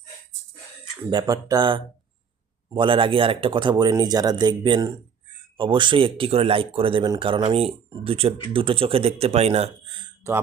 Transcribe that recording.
ব্যাপারটা বলার আগে আর একটা কথা বলে নিই, যারা দেখবেন অবশ্যই একটি করে লাইক করে দেবেন, কারণ আমি দুটো চোখে দেখতে পাই না। তো।